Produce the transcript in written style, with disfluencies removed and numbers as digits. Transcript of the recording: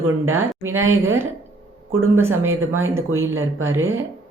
கொண்டார். விநாயகர் குடும்ப சமேதமாக இந்த கோயிலில் இருப்பார்.